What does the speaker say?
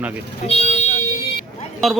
আগে।